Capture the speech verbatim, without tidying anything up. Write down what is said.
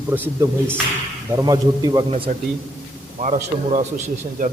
प्रसिद्ध म्हैस धर्मा झोटी बघण्यासाठी महाराष्ट्र मुरा असोसिएशनच्या.